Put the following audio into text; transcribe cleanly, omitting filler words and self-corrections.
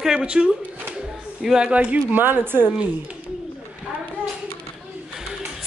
Okay with you? You act like you monitoring me.